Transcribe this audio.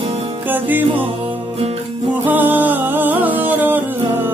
कदी मोर मुहार। और।